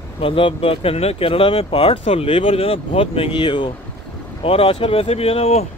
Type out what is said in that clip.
मतलब कनाडा में पार्ट्स और लेबर जो है ना बहुत महंगी है वो। और आजकल वैसे भी है ना वो।